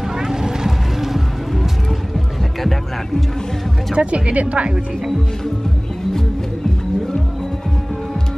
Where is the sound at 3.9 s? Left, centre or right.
Right.